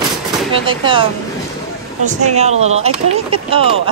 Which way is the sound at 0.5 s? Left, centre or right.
Centre.